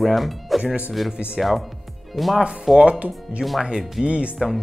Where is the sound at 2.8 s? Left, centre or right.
Right.